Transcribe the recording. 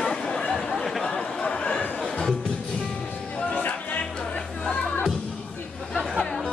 Le petit.